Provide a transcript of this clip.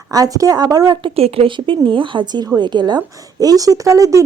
আজকে আবারও একটা কেক রেসিপি নিয়ে হাজির হয়ে গেলাম। এই শীতকালের দিন।